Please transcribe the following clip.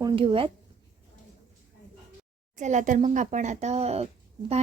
घेऊयात. चला तर मग आपण आता.